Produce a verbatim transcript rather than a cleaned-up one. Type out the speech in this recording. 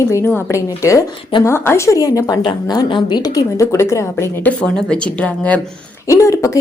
வேணும் அப்படின்னுட்டு நம்ம ஐஸ்வர்யா என்ன பண்றாங்கன்னா, நான் வீட்டுக்கே வந்து கொடுக்குறேன் அப்படின்னுட்டு ஃபோனை வச்சிடுறாங்க. இன்னொரு பக்கம்.